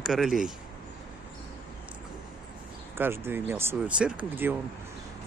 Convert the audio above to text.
Королей. Каждый имел свою церковь, где он